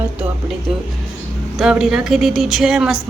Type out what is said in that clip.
તો આપણે તો તાવડી રાખી દીધી છે મસ્ત.